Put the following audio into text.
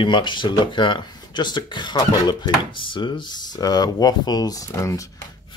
Much to look at. Just a couple of pizzas, waffles and